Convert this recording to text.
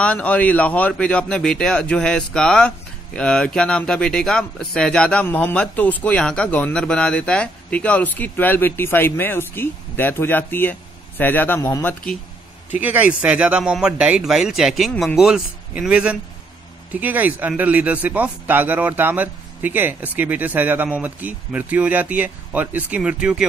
और ये लाहौर पे जो अपने बेटे जो है इसका क्या नाम था बेटे का, शहजादा मोहम्मद, तो उसको यहाँ का गवर्नर बना देता है, ठीक है। और उसकी 1285 में उसकी डेथ हो जाती है शहजादा मोहम्मद की, ठीक है guys. Shahzada Mohammad died while checking Mongols invasion, ठीक है guys, under leadership of Tagar और तामर, ठीक है। इसके बेटे शहजादा मोहम्मद की मृत्यु हो जाती है और इसकी मृत्यु के